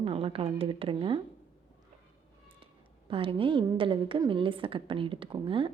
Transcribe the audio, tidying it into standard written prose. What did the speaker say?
நல்லா கலந்து விட்டுருங்க. பாருங்கள், இந்தளவுக்கு மெல்லிசாக கட் பண்ணி எடுத்துக்கோங்க.